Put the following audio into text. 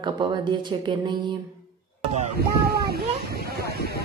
કપાવા દે છે કે નહીં એમ.